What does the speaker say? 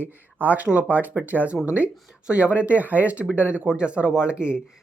ఆక్షన్లో participate చేయాల్సి ఉంటుంది. So ఎవరైతే హైయెస్ట్ బిడ్ అనేది కోట్ చేస్తారో వాళ్ళకి